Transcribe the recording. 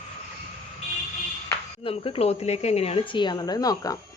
നമുക്ക് ക്ലോത്തിലേക്ക് എങ്ങനെയാണ് ചെയ്യാന്നുള്ളത് നോക്കാം.